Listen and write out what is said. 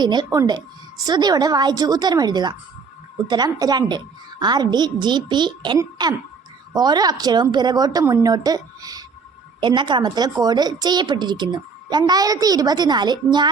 സ്ക്രീനിൽ ഉണ്ട്. ശ്രദ്ധയോടെ വായിച്ച് ഉത്തരം എഴുതുക. ഉത്തരം 2, RDGPNM. ഓരോ അക്ഷരവും പിറകോട്ട് മുന്നോട്ട് എന്ന ക്രമത്തിൽ കോഡ് ചെയ്യപ്പെട്ടിരിക്കുന്നു. 2024.